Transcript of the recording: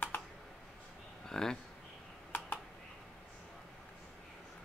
Okay.